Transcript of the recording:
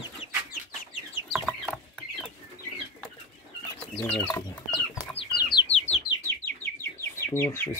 Давай сюда. 106.